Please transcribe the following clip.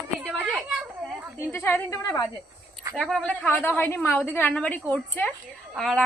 3টে বাজে, 3টে 3:30 মনে বাজে। তো এখন আমাদের খাওয়া দাওয়া হয়নি, মা ওদিকে রান্নাবাড়ি করছে আর।